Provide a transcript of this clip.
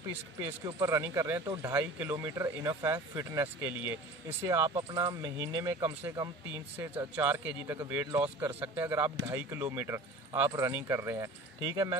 इस पेस के ऊपर रनिंग कर रहे हैं तो 2.5 किलोमीटर इनफ है फिटनेस के लिए। इससे आप अपना महीने में कम से कम 3 से 4 केजी तक वेट लॉस कर सकते हैं अगर आप 2.5 किलोमीटर आप रनिंग कर रहे हैं, ठीक है। मैं।